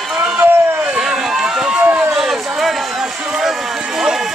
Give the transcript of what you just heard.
Don't stand.